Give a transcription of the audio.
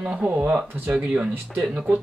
の方は立ち上げるようにして、残っ